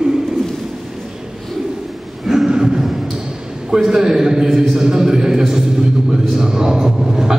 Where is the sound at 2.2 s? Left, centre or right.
Centre.